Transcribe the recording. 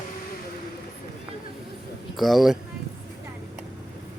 Кали.